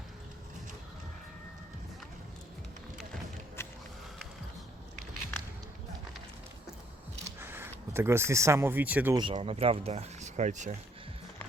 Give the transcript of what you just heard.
Bo tego jest niesamowicie dużo, naprawdę. Słuchajcie.